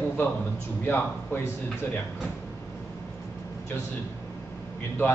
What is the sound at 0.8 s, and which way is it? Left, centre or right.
Speech, left.